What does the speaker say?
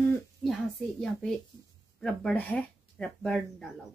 यहाँ से यहाँ पे रबड़ है, रबड़ डाला हुआ।